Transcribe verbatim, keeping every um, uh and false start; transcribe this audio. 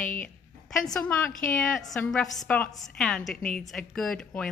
A pencil mark here, some rough spots, and it needs a good oil.